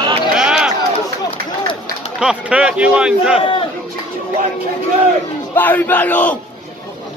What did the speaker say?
Yeah. Cough Kurt, you wanker. Barry Battle!